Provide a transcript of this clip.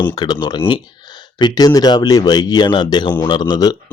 കിടന്നുറങ്ങി. പിറ്റേന്ന് രാവിലെ വൈകിയാണ് അദ്ദേഹം ഉണർന്നത്.